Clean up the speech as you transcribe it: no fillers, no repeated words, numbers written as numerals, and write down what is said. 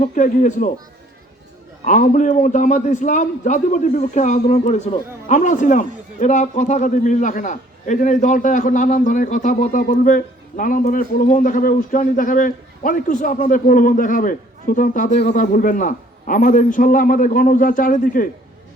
বিপক্ষে গিয়েছিল, আওয়ামী লীগ এবং জামাত ইসলাম জাতীয় পার্টির বিপক্ষে আন্দোলন করেছিল, আমরা ছিলাম। এরা কথা কাজে মিল রাখে না। এই জন্য এই দলটা এখন নানান ধরনের কথা বলবে, নানান ধরনের প্রলোভন দেখাবে, উস্কানি দেখাবে, অনেক কিছু আপনাদের প্রলোভন দেখাবে। সুতরাং তাদের কথা ভুলবেন না। আমাদের ইনশাল্লাহ আমাদের গণজা চারিদিকে।